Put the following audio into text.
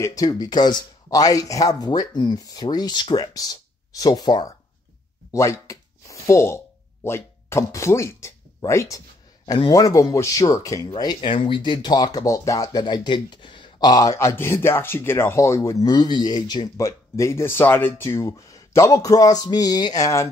It too, because I have written 3 scripts so far, like full, like complete, right? And one of them was Shurrikane, right? And we did talk about that, that I did actually get a Hollywood movie agent, but they decided to double cross me and